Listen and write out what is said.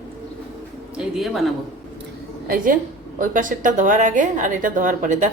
এই দিয়ে বানাবো। এই যে ওই পাশেরটা ধোয়ার আগে আর এটা ধোয়ার পরে। দেখো।